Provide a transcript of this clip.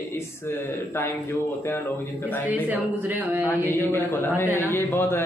इस टाइम जो होते हैं लोग जिनका टाइम से हम गुजरे हुए हैं। हाँ जी बिल्कुल, हमें ये बहुत।